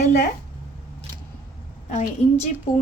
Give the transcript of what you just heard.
மேலே இஞ்சி.